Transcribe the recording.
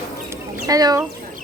Hello.